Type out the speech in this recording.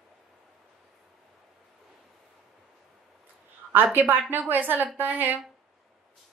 आपके पार्टनर को ऐसा लगता है।